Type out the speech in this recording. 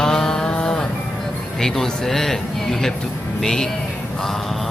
아, they don't sell. You have to make. 아.